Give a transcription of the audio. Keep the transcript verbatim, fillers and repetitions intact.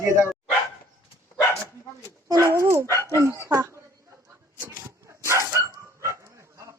এনে বাবু, এনে খা।